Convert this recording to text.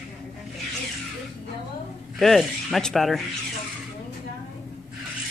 Good, much better.